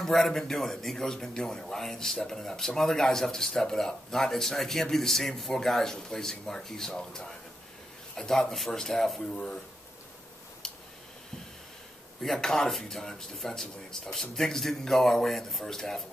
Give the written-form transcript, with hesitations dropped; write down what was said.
And Brett have been doing it. Nico's been doing it. Ryan's stepping it up. Some other guys have to step it up. It can't be the same four guys replacing Markquese all the time. And I thought in the first half we got caught a few times defensively and stuff. Some things didn't go our way in the first half, and